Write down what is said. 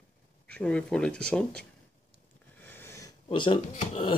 Slår vi på lite sånt. Och sen.